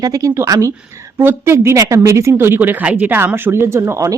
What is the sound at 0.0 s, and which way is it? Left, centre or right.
Speech, right.